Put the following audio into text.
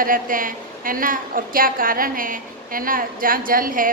रहते हैं, है ना, और क्या कारण है, है ना, जहाँ जल है।